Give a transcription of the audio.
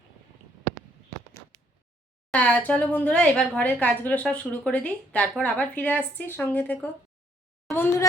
চলো বন্ধুরা, এবার ঘরের কাজগুলো সব শুরু করে দিই, তারপর আবার ফিরে আসছি, সঙ্গে থেকো। বন্ধুরা।